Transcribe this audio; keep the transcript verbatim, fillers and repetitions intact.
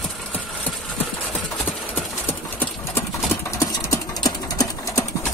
(no speech)